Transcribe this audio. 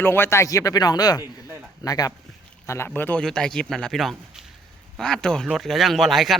ลงไว้ใต้คลิปนะพี่น้องเด้อ เก่งกันเลยล่ะ นะครับ นั่นละเบอร์โทรอยู่ใต้คลิปนั่นละพี่น้อง ว้าโตรถก็ยังบ่หลายคัน